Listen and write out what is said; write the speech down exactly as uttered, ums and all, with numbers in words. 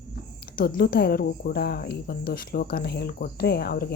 ತೊದಲುತ್ತಾ ಇರೋರಿಗೂ ಕೂಡ ಈ ಒಂದು ಶ್ಲೋಕನ ಹೇಳಿಕೊಟ್ರೆ ಅವ್ರಿಗೆ.